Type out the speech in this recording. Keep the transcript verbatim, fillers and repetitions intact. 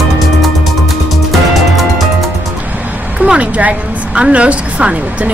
Good morning, Dragons. I'm Noah Scafani with the news.